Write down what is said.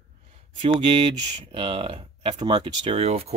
Fuel gauge, aftermarket stereo, of course.